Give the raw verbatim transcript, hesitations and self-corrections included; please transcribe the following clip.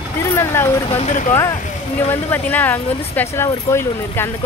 திருநள்ளாவூருக்கு வந்திருக்கோம். இங்கே வந்து பார்த்தீங்கன்னா அங்கே வந்து ஸ்பெஷலாக ஒரு கோயில் ஒன்று இருக்குது. அந்த.